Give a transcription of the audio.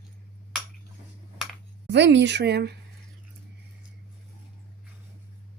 Вимішуємо.